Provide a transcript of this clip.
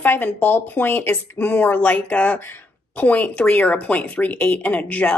5 in ballpoint is more like a 0.3 or a 0.38 in a gel.